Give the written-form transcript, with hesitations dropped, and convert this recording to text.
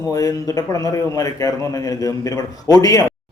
എന്തുട്ട പടം എന്നറിയോ മരക്കാറെന്ന് പറഞ്ഞു കഴിഞ്ഞാൽ ഗംഭീര പടം. ഒടിയൻ.